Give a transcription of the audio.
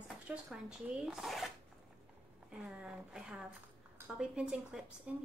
Extra scrunchies, and I have bobby pins and clips in.